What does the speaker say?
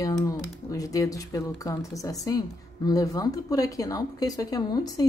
Os dedos pelo canto assim, não levanta por aqui não, porque isso aqui é muito